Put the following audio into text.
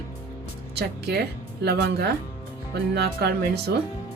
ಚಕ್ಕೆ, ಲವಂಗ, ಒಂದು 4 ಕಾಳು ಮೆಣಸು.